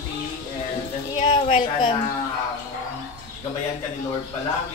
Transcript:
And Yeah, welcome. Sana gabayan ka ni Lord palagi.